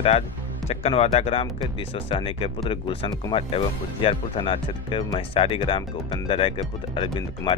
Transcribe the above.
राज, चक्कनवादा ग्राम के दिशो सहनी के पुत्र गुलशन कुमार एवं उजियारपुर थाना क्षेत्र के महिसारी ग्राम के उपेंद्र राय के पुत्र अरविंद कुमार।